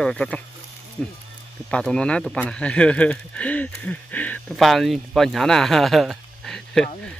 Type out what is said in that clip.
Tụ bà tụ nó nè, tụ bà nè, tụ bà bà nhà nè.